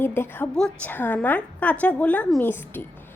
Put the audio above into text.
দেখাবো ছানার কাঁচাগোলা মিষ্টি।